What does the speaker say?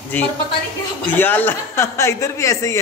जी। पर पता नहीं क्या। या अल्लाह, इधर भी ऐसे ही।